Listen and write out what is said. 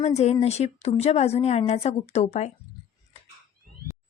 म्हणजे नशीब तुमच्या बाजूने आणण्याचा गुप्त उपाय.